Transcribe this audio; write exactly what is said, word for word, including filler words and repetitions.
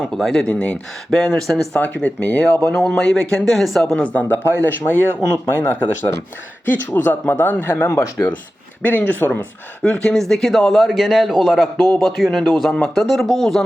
Kulağıyla dinleyin. Beğenirseniz takip etmeyi, abone olmayı ve kendi hesabınızdan da paylaşmayı unutmayın arkadaşlarım. Hiç uzatmadan hemen başlıyoruz. Birinci sorumuz. Ülkemizdeki dağlar genel olarak doğu batı yönünde uzanmaktadır. Bu uzan